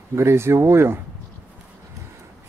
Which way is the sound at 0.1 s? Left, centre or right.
Right.